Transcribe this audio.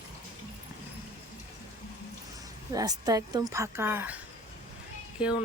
রাস্তা একদম ফাঁকা, কেউ।